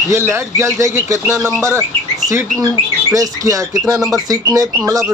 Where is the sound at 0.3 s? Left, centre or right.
Right.